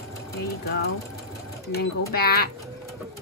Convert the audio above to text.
There you go. And then go back.